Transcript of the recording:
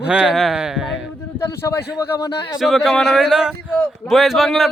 হ্যাঁ হ্যাঁ হ্যাঁ। সবাই শুভকামনা। শুভকামনা রইল বয়েজ বাংলা।